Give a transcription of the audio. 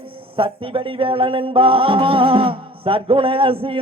சக்திபடி வேலன் என்பார். சற்குண.